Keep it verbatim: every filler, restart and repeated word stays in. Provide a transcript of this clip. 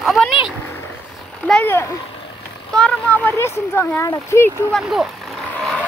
अब नि तर म अब रेस हुन्छ यहाँबाट। Three two one go.